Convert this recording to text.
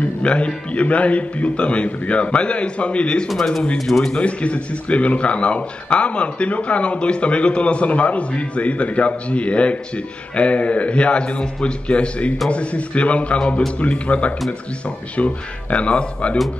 Me arrepio também, tá ligado? Mas é isso, família. Esse foi mais um vídeo de hoje. Não esqueça de se inscrever no canal. Ah, mano, tem meu canal 2 também, que eu tô lançando vários vídeos aí, tá ligado? De react, reagindo a uns podcasts aí. Então você se inscreva no canal 2, que o link vai estar aqui na descrição, fechou? É nóis, valeu.